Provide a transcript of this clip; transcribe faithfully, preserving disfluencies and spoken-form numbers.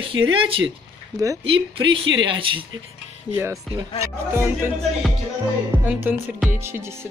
Херячить Да? и прихерячить. Ясно. Что, Антон, Антон Сергеевич, иди сюда.